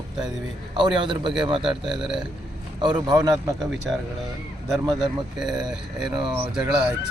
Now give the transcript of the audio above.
ಹೋಗ್ತಾ ಇದ್ದೀವಿ. ಅವ್ರು ಯಾವುದ್ರ ಬಗ್ಗೆ ಮಾತಾಡ್ತಾ ಇದ್ದಾರೆ? ಅವರು ಭಾವನಾತ್ಮಕ ವಿಚಾರಗಳು, ಧರ್ಮ ಧರ್ಮಕ್ಕೆ ಏನೋ ಜಗಳ ಹಚ್ಚಿ.